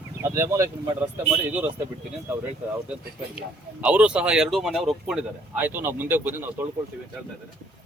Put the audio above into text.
ಅದು ಡೆಮೊಲೇಷನ್ ಮಾಡಿ ರಸ್ತೆ ಮಾಡಿ ಇದು ರಸ್ತೆ ಬಿಡ್ತೀನಿ ಅಂತ ಅವ್ರು ಹೇಳ್ತಾರೆ. ಅವ್ರದ್ದೇನು ತಪ್ಪಿಲ್ಲ. ಅವರು ಸಹ ಎರಡೂ ಮನೆಯವ್ರು ಒಪ್ಕೊಂಡಿದ್ದಾರೆ. ಆಯ್ತು, ನಾವು ಮುಂದೆ ಬಂದು ನಾವು ತೊಳ್ಕೊಳ್ತೀವಿ ಅಂತ ಹೇಳ್ತಾ ಇದ್ದಾರೆ.